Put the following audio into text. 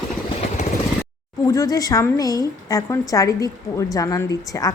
পুজো যে সামনেই, এখন চারিদিক জানান দিচ্ছে।